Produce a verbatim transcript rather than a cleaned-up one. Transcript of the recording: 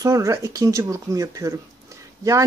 Sonra ikinci burgumu yapıyorum. Yani